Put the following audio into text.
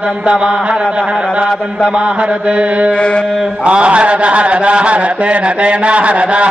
दन्तमाहरदहरदादन्तमाहरत्। आहरदहरदाहरतेन तेन हरदा।